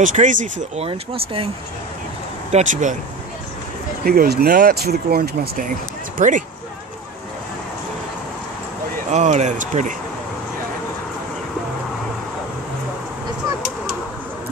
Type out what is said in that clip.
Goes crazy for the orange Mustang. Don't you, bud? He goes nuts for the orange Mustang. It's pretty. Oh, that is pretty.